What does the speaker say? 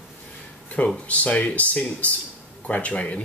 Cool. So since graduating,